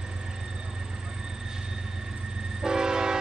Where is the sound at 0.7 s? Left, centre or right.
Centre.